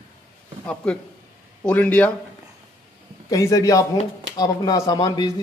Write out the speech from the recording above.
आपको all India कहीं से भी आप हों, आप अपना सामान भेज दीजिए।